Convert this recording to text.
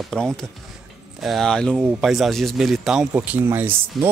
Pronta. O paisagismo ele tá um pouquinho mais novo.